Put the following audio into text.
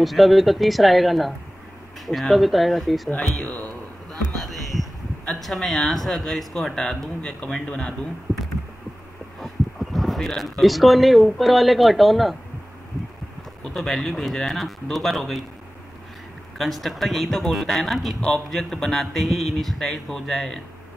उसका भी तो तीसरा आएगा ना, उसका भी तो आएगा तीसरा। अयो रामा रे। अच्छा मैं यहाँ से अगर इसको हटा दूँ या कमेंट बना दूँ फिर रन करूँ। इसको नहीं, ऊपर वाले को हटाओ ना। वो तो वैल्यू भेज रहा है ना, दो बार हो गई। कंस्ट्रक्टर यही तो बोलता है ना कि ऑब्जेक्ट बनाते ही इनिशियलाइज हो जाए।